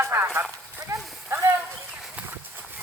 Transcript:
ครับ